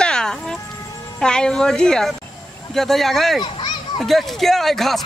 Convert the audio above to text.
आइ बुझिया। गे दैया गई गे के आइ घास।